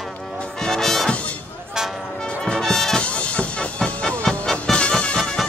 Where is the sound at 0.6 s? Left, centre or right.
Centre.